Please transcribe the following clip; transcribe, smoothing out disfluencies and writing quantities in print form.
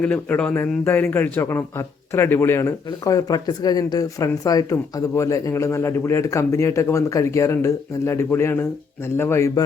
ഇവിടെ വന്ന് എന്തായാലും കഴിച്ചു നോക്കണം, അത്ര അടിപൊളിയാണ്. ഞങ്ങൾ കൊയർ പ്രാക്ടീസ് കഴിഞ്ഞിട്ട് ഫ്രണ്ട്സായിട്ടും അതുപോലെ ഞങ്ങൾ നല്ല അടിപൊളിയായിട്ട് കമ്പനിയായിട്ടൊക്കെ വന്ന് കഴിക്കാറുണ്ട്. നല്ല അടിപൊളിയാണ്, നല്ല വൈബാണ്.